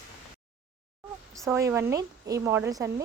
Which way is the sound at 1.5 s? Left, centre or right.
Centre.